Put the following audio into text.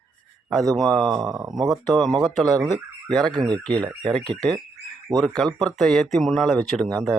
அது முகத்துலேருந்து இறக்குங்க. கீழே இறக்கிட்டு ஒரு கற்பூரத்தை ஏற்றி முன்னால் வச்சுடுங்க. அந்த